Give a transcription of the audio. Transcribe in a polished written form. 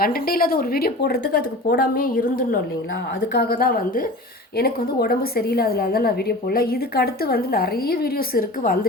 கண்டென்ட்டே இல்லாத ஒரு வீடியோ போடுறதுக்கு அதுக்கு போடாமே இருந்துடணும் இல்லைங்களா? அதுக்காக தான் வந்து எனக்கு வந்து உடம்பு சரியில்லாதனால தான் நான் வீடியோ போடல. இதுக்கு அடுத்து வந்து நிறைய வீடியோஸ் இருக்குது, வந்து.